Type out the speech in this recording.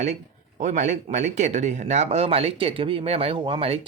เลขโอ้ยหมายเลข7อะดินะครับเออหมายเลข7ครับพี่ไม่ได้หมายเลข6นะหมายเลข